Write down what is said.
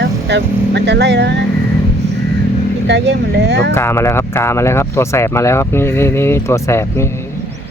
แต่มันจะไล่แล้วนะ อีกาแย่งหมดแล้ว นกกามาแล้วครับกามาแล้วครับ ตัวแสบมาแล้วครับนี่นี่นี่ตัวแสบนี่